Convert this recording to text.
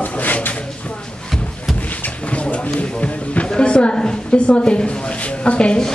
This one, this motif. Okay.